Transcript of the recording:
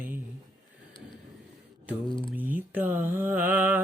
তুমি।